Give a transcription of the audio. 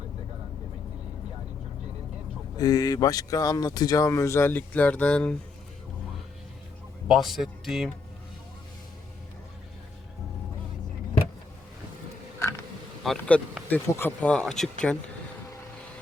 Başka anlatacağım özelliklerden bahsettiğim, arka depo kapağı açıkken.